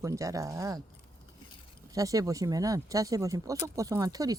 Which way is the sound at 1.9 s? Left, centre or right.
Centre.